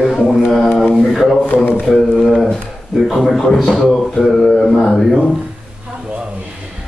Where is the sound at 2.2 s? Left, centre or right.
Centre.